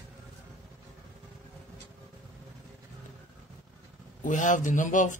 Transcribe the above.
We have the number of